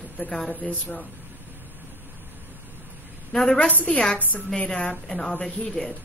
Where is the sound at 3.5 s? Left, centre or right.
Left.